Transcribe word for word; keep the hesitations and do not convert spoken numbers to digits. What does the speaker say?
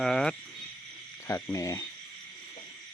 ด คักแน่